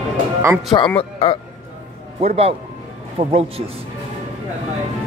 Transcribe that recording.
What about for roaches?